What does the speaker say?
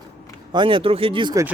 А ні, трохи диска.